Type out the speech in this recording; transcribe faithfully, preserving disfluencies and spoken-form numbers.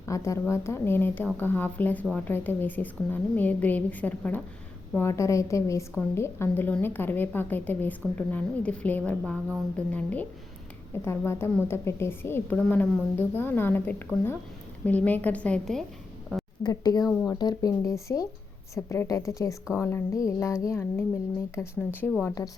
ఆ తర్వాత నేనైతే ఒక half glass water అయితే వేసేసుకున్నాను. మీరు గ్రేవీకి సరిపడా వాటర్ అయితే వేసుకోండి. అందులోనే కరివేపాకు అయితే వేసుకుంటున్నాను. ఇది ఫ్లేవర్ బాగా ఉంటుందండి. తర్వాత మూత పెట్టేసి ఇప్పుడు మనం ముందుగా నానబెట్టుకున్న మిల్ మేకర్స్ అయితే గట్టిగా వాటర్ పిండేసి సెపరేట్ అయితే చేసుకోవాలండి. ఇలాగే అన్ని మిల్ మేకర్స్ నుంచి వాటర్.